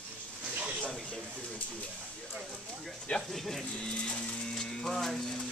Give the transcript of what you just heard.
First time it came through with the Yeah. Surprise.